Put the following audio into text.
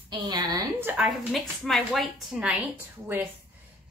And I have mixed my white tonight with